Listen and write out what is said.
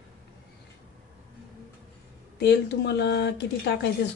तेल तुम्हाला किती टाकायचं?